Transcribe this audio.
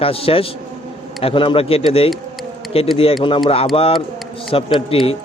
কাজ শেষ। এখন আমরা কেটে দেই। কেটে দিয়ে এখন আমরা আবার সফটওয়্যারটি।